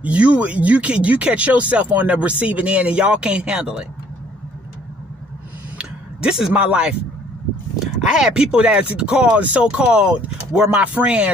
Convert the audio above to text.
You catch yourself on the receiving end and y'all can't handle it. This is my life. I had people that called, so-called, were my friends.